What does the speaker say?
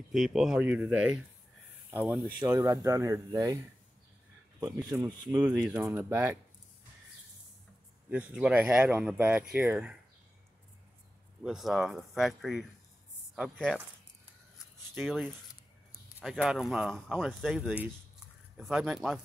People, how are you today? I wanted to show you what I've done here today. Put me some smoothies on the back. This is what I had on the back here with the factory hubcaps, Steelies. I got them. I want to save these. If I make my